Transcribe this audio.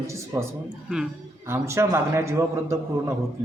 पासून आमच्या मागण्या जेव्हापर्यंत पूर्ण होत.